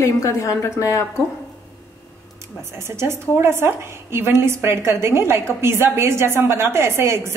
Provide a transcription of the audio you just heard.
Flame का ध्यान रखना है आपको। बस ऐसे जस्ट थोड़ा सा इवनली स्प्रेड कर देंगे, like अ पिज्जा बेस जैसा हम बनाते हैं ऐसे।